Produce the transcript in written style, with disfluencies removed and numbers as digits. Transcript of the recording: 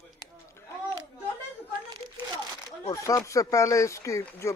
और सबसे पहले इसकी जो।